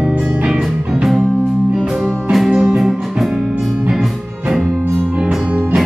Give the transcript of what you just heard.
(no speech)